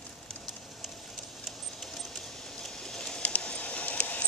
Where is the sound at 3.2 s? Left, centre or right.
Left.